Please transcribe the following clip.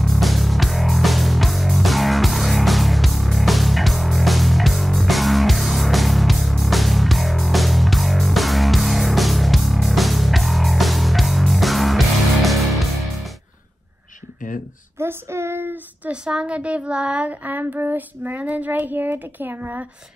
She is. This is the Song a Day vlog. I'm Bruce. Merlin's right here at the camera.